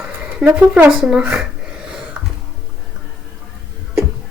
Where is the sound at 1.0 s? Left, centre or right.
Centre.